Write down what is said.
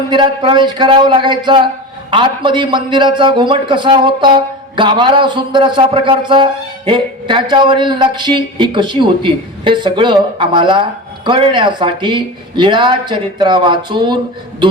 मंदिरात प्रवेश करावा लागायचा, आतमध्ये मंदिराचा घुमट कसा होता, गाभारा सुंदर असा प्रकारचा, हे त्याच्यावरील नक्षी ही कशी होती, हे सगळं आम्हाला कळण्यासाठी लीळा चरित्र वाचून.